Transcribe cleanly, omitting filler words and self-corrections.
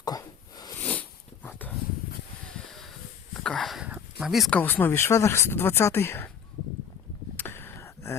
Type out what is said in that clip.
От. Така навіска, в основі швелер 120.